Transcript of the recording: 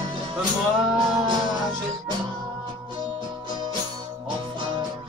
Moi j'ai pas enfin.